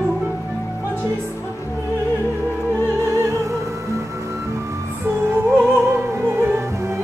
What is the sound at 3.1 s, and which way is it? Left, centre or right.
Music, right.